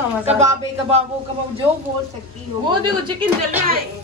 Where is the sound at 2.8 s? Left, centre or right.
Centre.